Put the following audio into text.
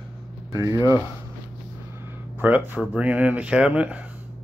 There you go. Prep for bringing in the cabinet.